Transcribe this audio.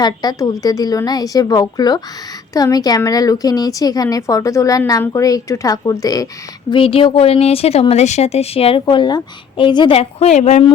ঝাড়টা তুলতে দিল না, এসে বকলো। তো আমি ক্যামেরা লুকিয়ে নিয়েছি। এখানে ফটো তোলার নাম করে একটু ঠাকুরদের ভিডিও করে নিয়েছি, তোমাদের সাথে শেয়ার করলাম। এই যে দেখো এবার।